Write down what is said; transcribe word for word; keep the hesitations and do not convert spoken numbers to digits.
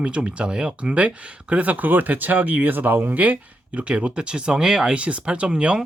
좀 있잖아요. 근데 그래서 그걸 대체하기 위해서 나온 게 이렇게 롯데칠성의 아이시스 팔 점 영.